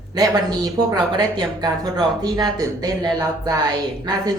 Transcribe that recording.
และวันนี้พวกเราก็ได้เตรียมการทดลองที่น่าตื่นเต้นและเร้าใจ น่าทึ่ง